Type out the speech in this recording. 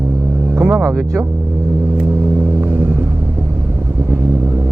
금방 가겠죠?